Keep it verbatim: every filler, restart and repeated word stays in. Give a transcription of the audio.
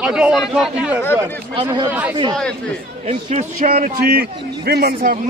I don't want to talk to you as well. I'm here to speak. In Christianity, women have